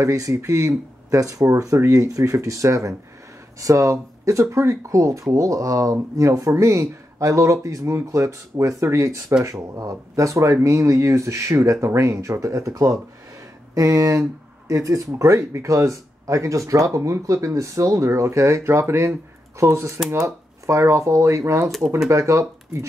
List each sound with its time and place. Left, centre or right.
0.0 s speech: right